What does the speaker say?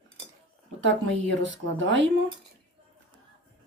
Отак ми її розкладаємо.